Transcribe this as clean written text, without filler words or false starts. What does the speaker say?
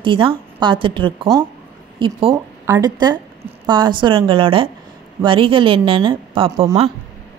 தான் பார்த்துட்ருக்கோம். இப்போது அடுத்த பாசுரங்களோட வரிகள் என்னன்னு பார்ப்போமா?